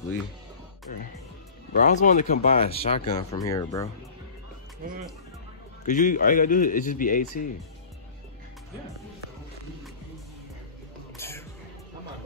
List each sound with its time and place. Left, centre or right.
1.8 s speech: left
5.9 s speech: left
11.1 s music: centre